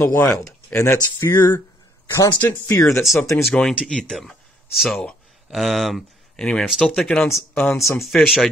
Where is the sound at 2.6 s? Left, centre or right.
Left.